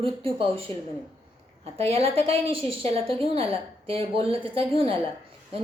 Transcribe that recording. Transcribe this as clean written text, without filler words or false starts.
मृत्यू पावशील म्हणे. आता याला तर काही नाही, शिष्याला तो घेऊन आला, ते बोलणं त्याचा घेऊन आला.